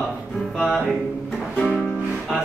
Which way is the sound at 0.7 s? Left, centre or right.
Centre.